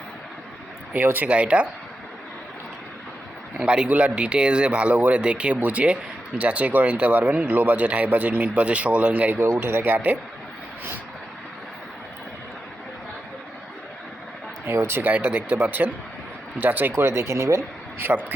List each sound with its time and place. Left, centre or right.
0.9 s speech: right
1.3 s speech: centre
3.6 s a man's voice: centre
9.4 s speech: right
14.7 s speech: right
16.9 s speech: right
18.1 s speech: right